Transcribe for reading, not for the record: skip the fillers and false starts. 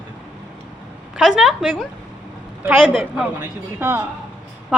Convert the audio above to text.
খাস না বেগুন? খাইয়ে দে। হ্যাঁ।